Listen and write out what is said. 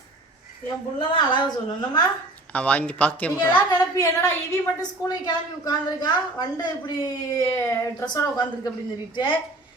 என் புள்ள தான் அழகா சொல்லணுமா? வாங்கி பார்க்க. நீங்க எல்லாம் நினைப்பி, என்னடா இவி மட்டும் ஸ்கூலுக்கு கிளம்பி உட்காந்துருக்கான், வண்டு இப்படி ட்ரெஸ்ஸோட உட்காந்துருக்கு அப்படின்னு சொல்லிட்டு.